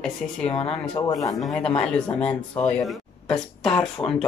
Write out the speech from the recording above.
الأساسي اللي منعني صور لأنه هيدا ما له زمان صاير، بس بتعرفوا انتو.